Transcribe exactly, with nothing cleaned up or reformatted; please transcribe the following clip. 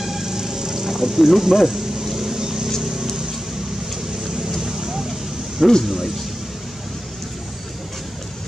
កុំជួយលូកមើលហឺហើយ។